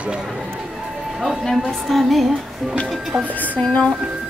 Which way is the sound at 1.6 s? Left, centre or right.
Centre.